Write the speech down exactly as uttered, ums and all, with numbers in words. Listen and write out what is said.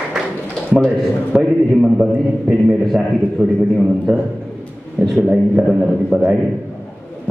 मलाई पहिलेदेखि मनपर्ने, फेरि मेरो साथीको छोरी पनि हुनुहुन्छ, यसको लागि तपाईँलाई पनि बधाई।